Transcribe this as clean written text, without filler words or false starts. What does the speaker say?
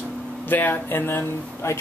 That, and then I